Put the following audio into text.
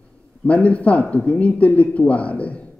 Ma nel fatto che un intellettuale